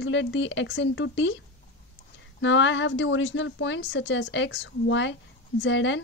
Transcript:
Calculate the x into t. Now I have the original points such as x, y, z and